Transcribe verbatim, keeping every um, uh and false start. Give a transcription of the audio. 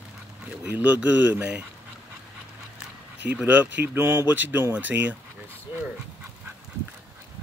Yeah, we look good, man. Keep it up. Keep doing what you're doing, Tim. Yes, sir.